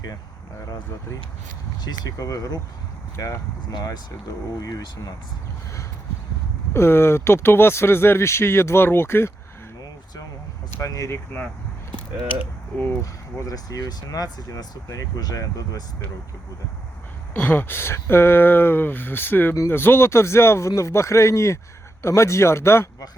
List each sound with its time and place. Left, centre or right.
1.8 s speech: left
3.7 s speech: left
6.7 s speech: left
10.8 s speech: left
12.7 s speech: left
13.0 s speech: left
17.3 s speech: left